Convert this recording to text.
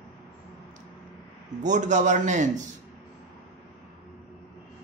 Good governance.